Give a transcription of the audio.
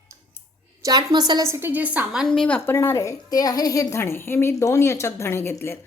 चाट मसाल्यासाठी जे सामान मी वापरणार आहे ते आहे हे धणे. हे मी 2 याच्यात धणे घेतलेत.